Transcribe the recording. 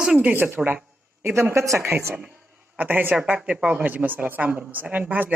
भाजून घ्यायचा थोडा, एकदम कच्चा खायचा नाही. आता ह्याच्यावर टाकते पावभाजी मसाला, सांबार मसाला आणि भाजल्या.